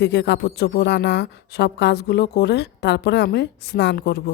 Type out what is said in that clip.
দিকে কাপড় চোপড় আনা, সব কাজগুলো করে তারপরে আমি স্নান করব।